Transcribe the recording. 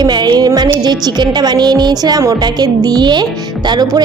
মানে যে চিকেনটা বানিয়ে নিয়েছিলাম ওটাকে দিয়ে তার উপরে।